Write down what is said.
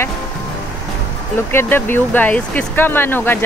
Look at the view guys, किसका मन होगा।